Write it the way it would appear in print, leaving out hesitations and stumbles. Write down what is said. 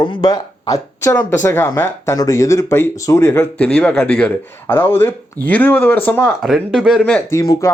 ரொம்ப அச்சரம் பிசகாம தன்னுடைய எதிர்ப்பை சூரியர்கள் தெளிவாக காட்டிக்காரு. அதாவது 20 வருஷமா ரெண்டு பேருமே திமுக